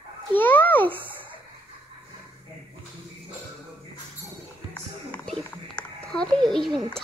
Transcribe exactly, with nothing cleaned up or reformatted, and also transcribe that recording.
Yes. How do you even